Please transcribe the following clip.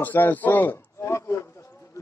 Sarso.